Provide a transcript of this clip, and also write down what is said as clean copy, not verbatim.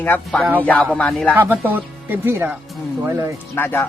ครับฝักนี่ยาวประมาณนี้ละ ถ้ามันโตเต็มที่นะสวยเลย น่าจะ